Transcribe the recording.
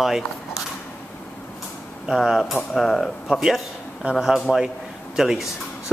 My paupiette, and I have my delice.